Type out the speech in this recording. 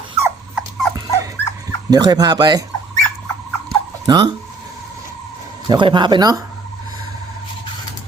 เดี๋ยวค่อยพาไป เนาะ เดี๋ยวค่อยพาไปเนาะ